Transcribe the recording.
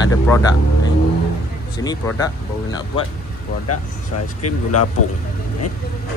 Ada produk. Sini produk baru nak buat produk aiskrim gula apung.